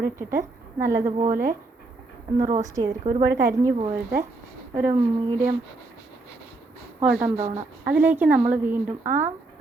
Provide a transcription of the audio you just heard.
ഇട്ടിട്ട് നല്ലതുപോലെ ഒന്ന് റോസ്റ്റ് ചെയ്തെടുക്കുക. ഒരുപാട് കരിഞ്ഞു പോകരുത്, ഒരു medium golden brown. അതിലേക്ക് നമ്മൾ വീണ്ടും ആ